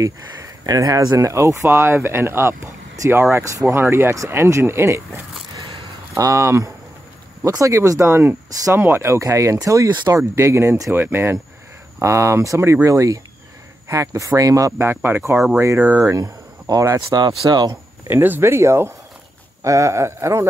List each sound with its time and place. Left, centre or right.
0.0 s speech: right
1.1 s speech: right
6.1 s speech: right
8.1 s speech: right
12.0 s speech: right
15.0 s speech: right
16.2 s speech: right
17.5 s speech: right
18.1 s speech: right